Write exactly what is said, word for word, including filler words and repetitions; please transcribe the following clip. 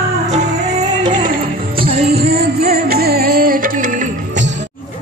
गे बेटी।